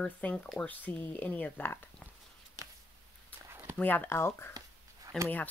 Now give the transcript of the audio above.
Think or see any of that. We have elk and we have